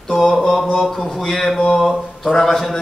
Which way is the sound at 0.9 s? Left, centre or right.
Centre.